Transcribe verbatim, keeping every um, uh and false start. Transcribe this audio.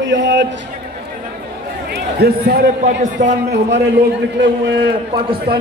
आज ये सारे पाकिस्तान में हमारे लोग निकले हुए हैं। पाकिस्तान।